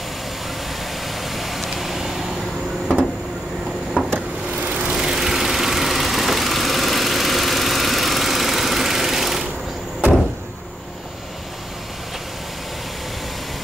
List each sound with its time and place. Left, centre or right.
1.0 s vehicle: centre
4.1 s a sound: right
4.7 s vehicle: centre